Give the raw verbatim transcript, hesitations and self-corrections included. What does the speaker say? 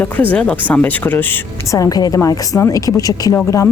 dokuz lira doksan beş kuruş. Tarım Kredi markasının iki buçuk kilogram.